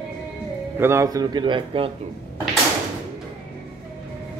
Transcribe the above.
Canal Sinuquinha do Recanto.